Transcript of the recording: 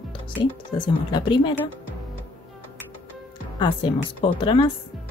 ¿Sí? Entonces hacemos la primera, hacemos otra más.